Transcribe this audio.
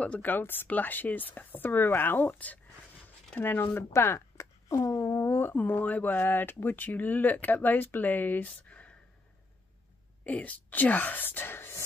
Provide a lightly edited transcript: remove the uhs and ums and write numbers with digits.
Got the gold splashes throughout, and then on the back, oh my word, would you look at those blues? It's just